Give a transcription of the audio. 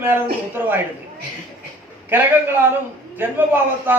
மேலிருந்து உத்தரவாயிடுது. கிரகங்களாலும் ஜென்ம பாவத்தால்.